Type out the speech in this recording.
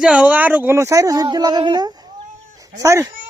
যা হোক, আরো কোনো সাইড সাইড লাগাবি না, সাইড।